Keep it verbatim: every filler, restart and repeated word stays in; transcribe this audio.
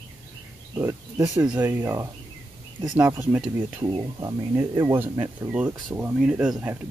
But this is a, uh, this knife was meant to be a tool. I mean, it, it wasn't meant for looks, so I mean, it doesn't have to